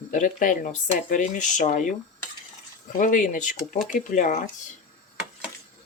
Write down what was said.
Ретельно все перемішаю. Хвилиночку покиплять.